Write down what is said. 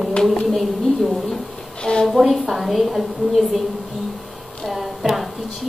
O i rimedi migliori, vorrei fare alcuni esempi pratici.